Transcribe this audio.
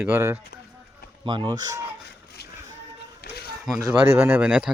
ঘরের মানুষ মানুষ বাড়ি বানিয়ে বানিয়ে থাকে।